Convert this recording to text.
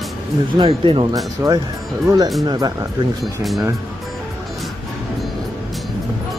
There's no bin on that side, but we'll let them know about that drinks machine though.